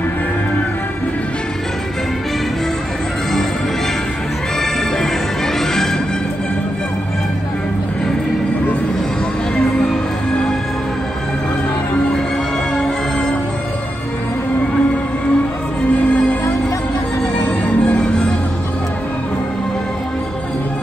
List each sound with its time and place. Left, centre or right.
17.5 s music: left